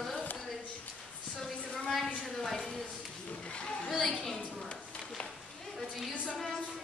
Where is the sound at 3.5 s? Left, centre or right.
Left.